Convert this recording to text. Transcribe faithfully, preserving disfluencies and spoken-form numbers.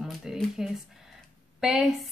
Como te dije, es